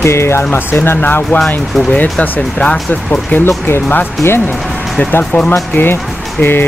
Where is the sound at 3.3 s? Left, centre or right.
Left.